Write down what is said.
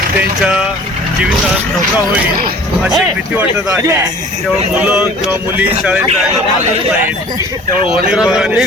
त्यांच्या जीवितास धोका होईल अशी भीती वाटत आहे. त्यामुळे मुलं किंवा मुली शाळेत जायला मागत नाहीत. त्यामुळे वन विभागाने.